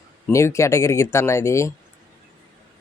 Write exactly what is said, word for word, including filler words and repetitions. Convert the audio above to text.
New category గిత్తన్న ఇది.